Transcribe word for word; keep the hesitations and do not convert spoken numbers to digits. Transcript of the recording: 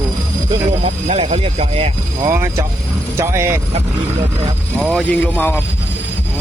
เครื่องลมครับนั่นแหละเขาเรียกเจาะแอร์ อ๋อเจาะเจาะแอร์ ครับยิงลมเลยครับ อ๋อยิงลมเอาครับ